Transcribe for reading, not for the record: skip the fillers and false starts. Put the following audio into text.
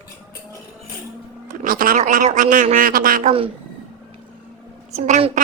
May kalaro-laro ka na, mga kadagom. Sobrang